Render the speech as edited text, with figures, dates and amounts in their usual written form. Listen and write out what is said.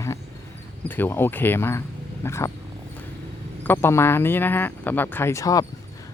ฮะ ถือว่าโอเคมากนะครับ ก็ประมาณนี้นะฮะสำหรับใครชอบ